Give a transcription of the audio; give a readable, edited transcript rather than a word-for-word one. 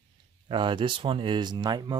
This one is night mode.